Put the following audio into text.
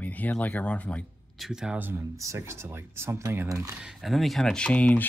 He had like a run from like 2006 to like something, and then they kind of changed.